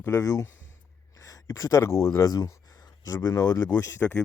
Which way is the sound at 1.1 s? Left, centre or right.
Left.